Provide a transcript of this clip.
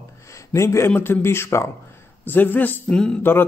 Näm wie eemol toom Biespel. See wisten, daut